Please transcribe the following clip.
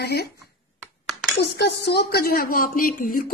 है, उसका सोप का जो है वो आपने एक लिक्विड।